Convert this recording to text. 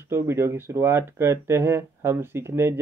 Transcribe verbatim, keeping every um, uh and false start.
तो वीडियो की शुरुआत करते हैं। हम सीखने।